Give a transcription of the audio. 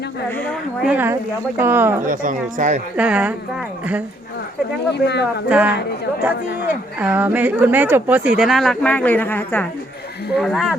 นะคะก็ จะฟังลูกไส้ นะคะ ได้ เฮ็ดหยังก็เป็นดอก จ้า ป.4 แม่คุณแม่จบป.4 แต่น่ารักมากเลยนะคะจ้ะ โบราณ